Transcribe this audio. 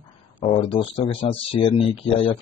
और दोस्तों के साथ शेयर नहीं किया या।